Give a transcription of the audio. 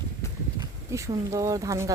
কি সুন্দর ধান গাছ।